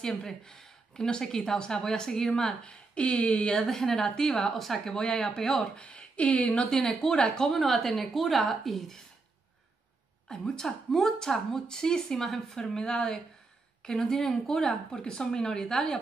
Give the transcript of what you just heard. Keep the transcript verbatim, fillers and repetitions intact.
Siempre, que no se quita, o sea, voy a seguir mal. Y es degenerativa, o sea, que voy a ir a peor. Y no tiene cura, ¿cómo no va a tener cura? Y dice, hay muchas, muchas, muchísimas enfermedades que no tienen cura porque son minoritarias.